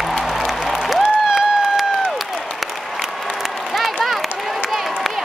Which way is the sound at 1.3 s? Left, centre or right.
Centre.